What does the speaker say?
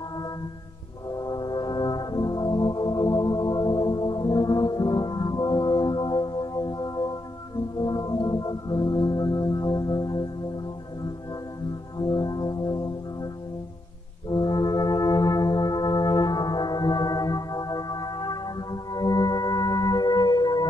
(no speech)